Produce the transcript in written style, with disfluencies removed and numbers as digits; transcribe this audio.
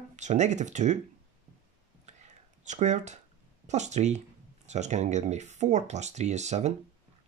So negative 2 squared plus 3, so it's going to give me 4 plus 3 is 7.